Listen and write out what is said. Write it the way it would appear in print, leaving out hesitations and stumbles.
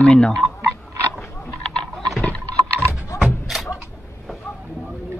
Namin, no.